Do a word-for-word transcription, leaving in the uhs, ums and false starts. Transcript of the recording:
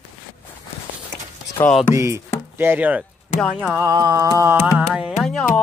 It's called the Daddy.